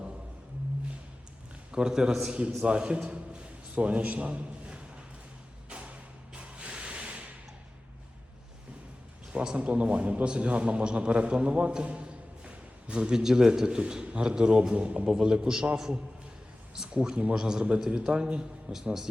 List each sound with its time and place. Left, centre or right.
1.7 s a man's voice: centre
5.6 s a sound: right
9.3 s a man's voice: centre
16.7 s a man's voice: centre